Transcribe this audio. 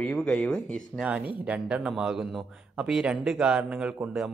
ഒഴിവ് കഴിവ് ഇസ്നാനി രണ്ടെണ്ണമാകുന്നു. അപ്പോൾ ഈ രണ്ട് കാരണങ്ങൾ കൊണ്ട്.